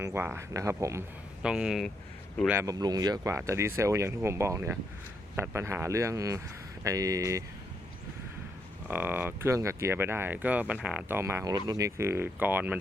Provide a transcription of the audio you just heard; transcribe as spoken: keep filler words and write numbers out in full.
กว่านะครับผมต้อง ดูแลบำรุงเยอะกว่า แต่ดีเซลอย่างที่ผมบอกเนี่ย ตัดปัญหาเรื่องไอ เอ่อเครื่องกับเกียร์ไปได้ ก็ปัญหาต่อมาของรถรุ่นนี้คือกรมัน